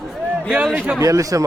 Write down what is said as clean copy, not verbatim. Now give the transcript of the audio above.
42। 42।